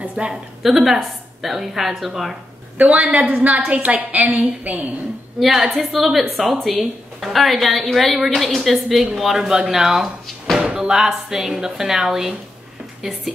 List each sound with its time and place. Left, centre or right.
0.1 s a woman's voice: centre
0.6 s a woman's voice: centre
2.8 s a woman's voice: right
5.6 s a woman's voice: centre
10.6 s music: right
10.9 s a woman's voice: centre